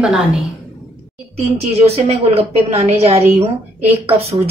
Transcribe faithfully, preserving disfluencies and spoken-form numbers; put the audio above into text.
बनाने। तीन चीजों से मैं गोलगप्पे बनाने जा रही हूँ। एक कप सूजी।